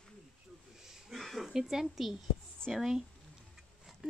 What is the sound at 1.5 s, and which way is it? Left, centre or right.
A woman's voice, centre.